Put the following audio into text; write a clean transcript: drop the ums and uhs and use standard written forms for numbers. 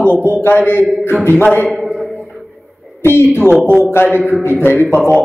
Awˬ pon k'ai ve hkui piˍ maˇ heˆ. Piˇ tuˬ awˬ pon k'ai ve hkui piˍ hpehꞈ ve pa taw,